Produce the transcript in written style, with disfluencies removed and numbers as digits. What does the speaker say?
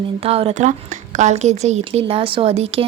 ಅಂತ. ಅವ್ರ ಹತ್ರ ಕಾಲು ಗೆಜ್ಜೆ ಇರಲಿಲ್ಲ. ಸೊ ಅದಕ್ಕೆ.